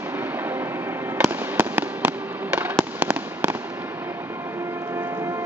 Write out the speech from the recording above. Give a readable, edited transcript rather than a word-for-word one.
(no speech)